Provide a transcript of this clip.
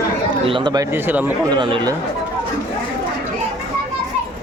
వీళ్ళంతా బయట తీసుకెళ్ళి అమ్ముకుంటున్నాను వీళ్ళు.